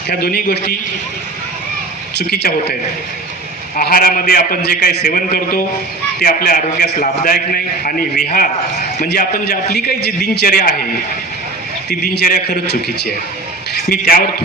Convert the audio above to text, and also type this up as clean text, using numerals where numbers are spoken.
ह्या दोन्ही गोष्टी चुकीच्या होत आहेत. आहारामध्ये आपण जे काही सेवन करतो ते आपल्या आरोग्यास लाभदायक नाही आणि विहार म्हणजे आपण जे आपली काही जी दिनचर्या आहे ती दिनचर्या खरंच चुकीची आहे. मी त्यावर.